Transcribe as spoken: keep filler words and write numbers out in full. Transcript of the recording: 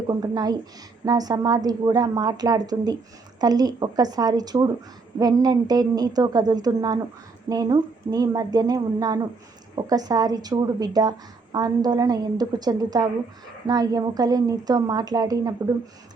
కుంటున్నాయి. నా సమాధి కూడా మాట్లాడుతుంది. తల్లి, ఒక్కసారి చూడు. వెన్నంటే నీతో కదులుతున్నాను. నేను నీ మధ్యనే ఉన్నాను. ఒకసారి చూడు బిడ్డా. ఆందోళన ఎందుకు చెందుతావు? నా ఎముకలే నీతో మాట్లాడినప్పుడు.